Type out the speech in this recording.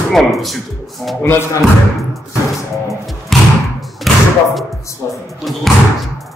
今のシュート、同じ感じで。そうです。パス。